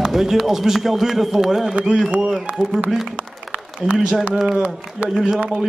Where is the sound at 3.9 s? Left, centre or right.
Centre.